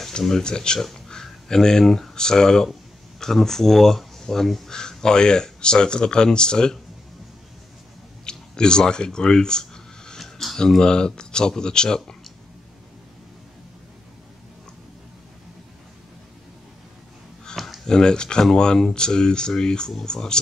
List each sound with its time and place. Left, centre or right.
0.3 s speech: centre
8.3 s speech: centre
17.8 s speech: centre